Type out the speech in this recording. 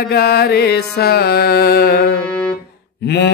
गा रे सा।